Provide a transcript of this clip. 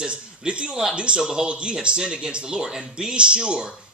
Says, but if you will not do so, behold, ye have sinned against the Lord. And be sure.